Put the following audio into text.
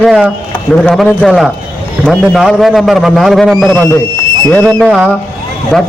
మీరు గమనించాలా, మంది 4వ నంబర్, మన 4వ నంబర్ మంది ఏదన్నా.